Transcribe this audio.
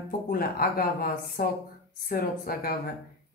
W ogóle agawa, sok, syrop z agawy.